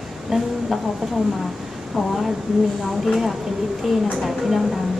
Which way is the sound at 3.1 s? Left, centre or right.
Centre.